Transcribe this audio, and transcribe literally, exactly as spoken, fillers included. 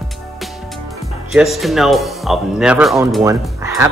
Just to note, I've never owned one. I have.